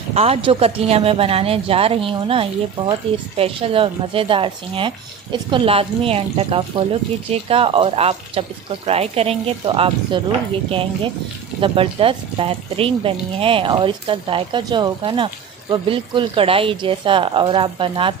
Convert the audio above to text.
आज जो कतलियाँ मैं बनाने जा रही हूँ ना, ये बहुत ही स्पेशल और मज़ेदार सी हैं। इसको लाजमी एंड तक आप फॉलो कीजिएगा और आप जब इसको ट्राई करेंगे तो आप ज़रूर ये कहेंगे ज़बरदस्त बेहतरीन बनी है। और इसका जायका जो होगा ना वो बिल्कुल कढ़ाई जैसा, और आप बना।